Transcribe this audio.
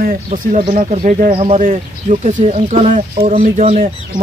वसीला बनाकर भेजा है। हमारे यूके से अंकल हैं और अम्मी जान है।